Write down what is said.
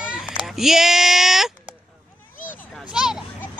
Yeah.